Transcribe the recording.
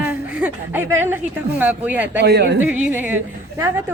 Ay, parang nakita ko nga po yata yung Oh, yun. interview na yun. Nakakatuwa.